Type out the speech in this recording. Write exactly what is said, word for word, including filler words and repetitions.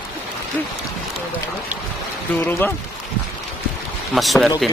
Duro ba? Maswerte.